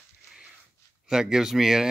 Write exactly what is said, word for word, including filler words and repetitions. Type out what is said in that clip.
That gives me an